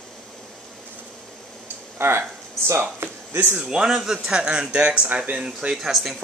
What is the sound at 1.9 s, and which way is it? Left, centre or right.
Speech, right.